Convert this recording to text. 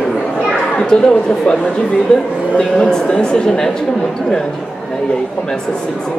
E toda outra forma de vida tem uma distância genética muito grande, né? E aí começa a se desenvolver.